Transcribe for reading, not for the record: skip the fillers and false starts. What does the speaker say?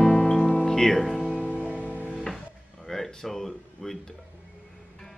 Here. Alright, so with